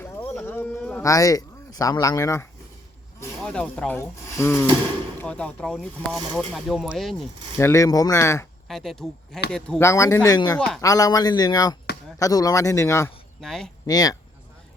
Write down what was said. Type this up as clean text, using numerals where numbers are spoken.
ไอ้สามลังเลยเนาะ อ้อเต่าเตรา อืม อ้อเต่าเตรานี่ทมามารถมาโยมเองนี่ อย่าลืมผมนะ ให้แต่ถูกให้แต่ถูก รางวัลที่หนึ่ง ถูกสามตัว อะเอารางวัลที่หนึ่งเอา ถ้าถูกรางวัลที่หนึ่งเอา ไหน เนี่ย